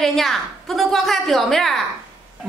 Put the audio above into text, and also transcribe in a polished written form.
人家，不能光看表面。